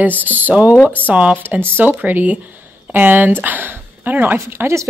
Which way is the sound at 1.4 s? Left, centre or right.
Right.